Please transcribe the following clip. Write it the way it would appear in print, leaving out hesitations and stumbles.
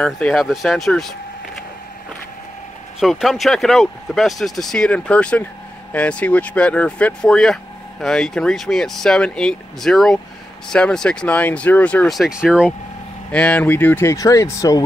They have the sensors. So come check it out. The best is to see it in person and see which better fit for you. You can reach me at 780-769-0060, and we do take trades. So